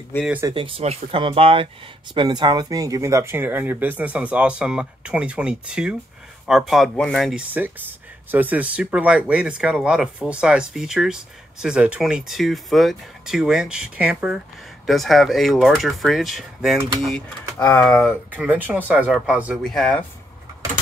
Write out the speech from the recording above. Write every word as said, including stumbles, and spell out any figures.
Video, say thank you so much for coming by, spending time with me, and giving me the opportunity to earn your business on this awesome twenty twenty-two R-Pod one ninety-six. So this is super lightweight. It's got a lot of full-size features. This is a twenty-two foot, two inch camper. Does have a larger fridge than the uh, conventional size R-Pods that we have.